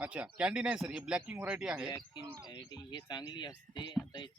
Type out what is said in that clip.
अच्छा, कॅन्डी नाही सर, ही black king variety आहे. Black king variety हे चांगली असते. आता.